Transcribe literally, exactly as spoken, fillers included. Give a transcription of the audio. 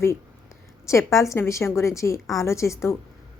చెప్పాల్సిన విషయం గురించి ఆలోచిస్తూ.